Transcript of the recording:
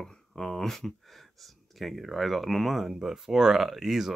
Can't get Raizo out of my mind, but for Izo.